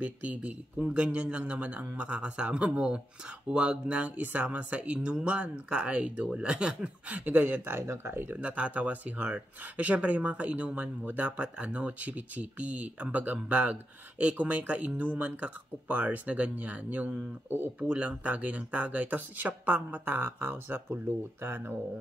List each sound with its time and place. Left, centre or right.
0.0 s speech: right
8.4 s speech: centre